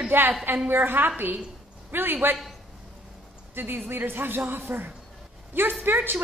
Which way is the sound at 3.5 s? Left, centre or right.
Right.